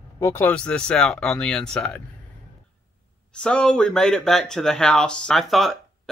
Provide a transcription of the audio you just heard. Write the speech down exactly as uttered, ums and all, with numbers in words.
We'll close this out on the inside. So we made it back to the house. I thought